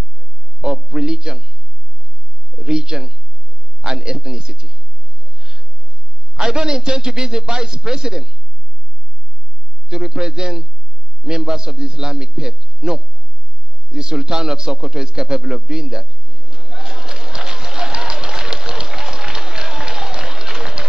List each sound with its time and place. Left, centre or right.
0.6 s a man's voice: right
2.5 s a man's voice: right
9.8 s a man's voice: right
13.8 s a sound: right
18.3 s run: right